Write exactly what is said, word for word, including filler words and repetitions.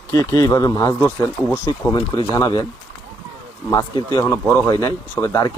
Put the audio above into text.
কে কে এইভাবে মাছ ধরছেন অবশ্যই কমেন্ট করে জানাবেন। মাছ কিন্তু এখনো বড় হয় নাই, সবাই দাঁড়।